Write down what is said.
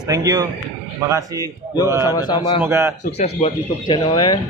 Thank you. Makasih. Yuk, sama-sama. Semoga sukses buat YouTube channelnya.